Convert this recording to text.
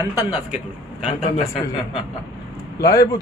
簡単なスケジュール。簡単なスケジュール。ライブ。